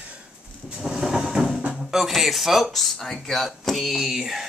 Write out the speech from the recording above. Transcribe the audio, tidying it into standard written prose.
Okay, folks, I got me